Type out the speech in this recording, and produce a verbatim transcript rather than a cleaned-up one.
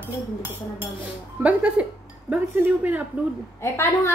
Hindi ko pa nagagawa. Bakit kasi, bakit hindi mo pina-upload? Eh, paano nga?